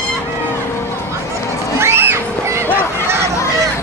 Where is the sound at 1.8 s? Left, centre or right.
Right.